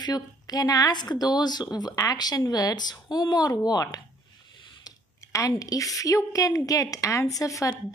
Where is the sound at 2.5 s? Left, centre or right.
Left.